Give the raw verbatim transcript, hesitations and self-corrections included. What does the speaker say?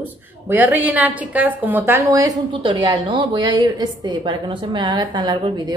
Voy a rellenar, chicas, como tal no es un tutorial, ¿no? Voy a ir, este, para que no se me haga tan largo el video.